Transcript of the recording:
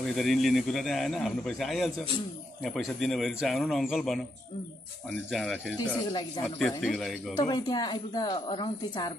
यता ऋण लिने कुरा नै आएन, आफ्नो पैसा आइहाल्छ। यहाँ पैसा दिने भएर चाहिँ आउनु न अङ्कल भनौँ। अनि जाँदाखेरि त्यसैको लागि जानु। त्यतिको लागि गएको। तपाईँ त्यहाँ आइपुग्दा अराउन्ड त्यही 4।